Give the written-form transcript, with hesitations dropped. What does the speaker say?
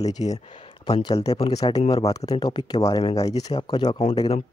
लीजिए। अपन चलते हैं फ़ोन के सेटिंग में और बात करते हैं टॉपिक के बारे में गाइस, जिससे आपका जो अकाउंट एकदम।